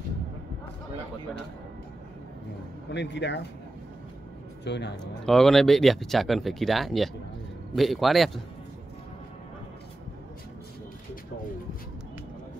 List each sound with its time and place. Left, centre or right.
2.9 s speech: left
4.6 s speech: left
5.0 s speech: centre